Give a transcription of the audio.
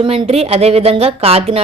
రాజమండ్రి, అదేవిధంగా కాకినాడ.